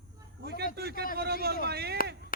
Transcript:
Wicket to wicket করো বল ভাই।